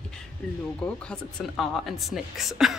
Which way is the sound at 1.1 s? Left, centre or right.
Centre.